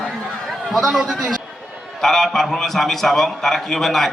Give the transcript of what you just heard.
Prodhan otithi. Tara performance ami sabong, tara kibabe nach.